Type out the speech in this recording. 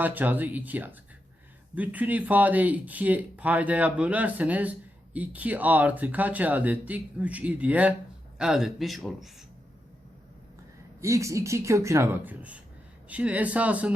Kaç yazdık? 2 yazdık. Bütün ifadeyi 2 paydaya bölerseniz 2 artı kaç elde ettik? 3i diye elde etmiş oluruz. X2 köküne bakıyoruz. Şimdi esasında